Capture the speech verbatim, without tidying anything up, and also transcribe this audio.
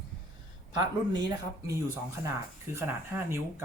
พระรุ่นนี้นะครับมีอยู่ สอง ขนาดคือขนาด ห้า นิ้ว